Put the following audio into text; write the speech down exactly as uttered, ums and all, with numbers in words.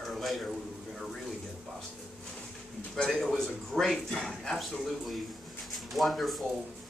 Or later we were gonna really get busted. But it was a great time, absolutely wonderful.